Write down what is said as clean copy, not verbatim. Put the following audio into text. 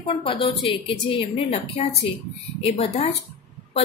પણ પદો છે કે જે એમણે લખ્યા છે એ બધા જ.